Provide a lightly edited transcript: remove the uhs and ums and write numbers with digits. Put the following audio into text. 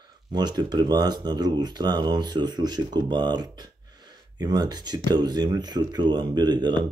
Možete prebaciti na drugu stranu, on se osuše ko barut. Imate čitavu zimnicu, to vam bire.